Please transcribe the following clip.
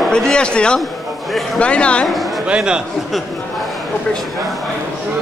Ben je de eerste, Jan? Bijna, hè? Bijna.